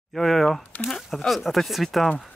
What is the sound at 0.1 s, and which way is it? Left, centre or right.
Speech, centre.